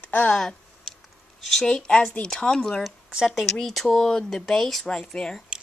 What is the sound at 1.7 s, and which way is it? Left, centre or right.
Speech, centre.